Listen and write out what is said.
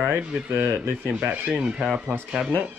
With the lithium battery in the PowerPlus cabinet.